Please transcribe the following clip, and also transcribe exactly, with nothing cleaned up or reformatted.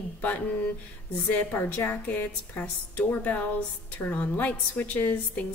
Button, zip our jackets, press doorbells, turn on light switches, things.